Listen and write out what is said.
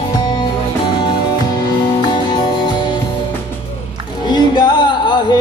Hingga akhir.